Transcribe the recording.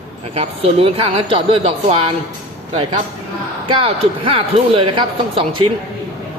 นะครับส่วนรูด้านข้างนั้นเจาะด้วยดอกสว่านอะไรครับ 9.5 ทะลุเลยนะครับทั้ง2ชิ้น